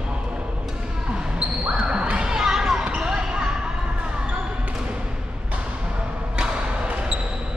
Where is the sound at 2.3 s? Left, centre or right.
Centre.